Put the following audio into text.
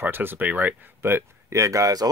Participate, right? But yeah, guys, I